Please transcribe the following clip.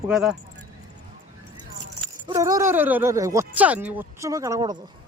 కదా. వచ్చా నీ వచ్చులోకి వెళ్ళకూడదు.